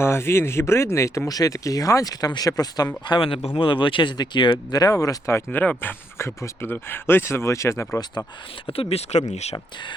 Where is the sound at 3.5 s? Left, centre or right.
Left.